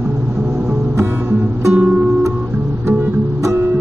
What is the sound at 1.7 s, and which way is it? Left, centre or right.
Music, right.